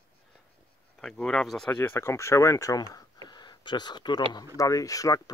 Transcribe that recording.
Ta góra w zasadzie jest taką przełęczą, przez którą dalej szlak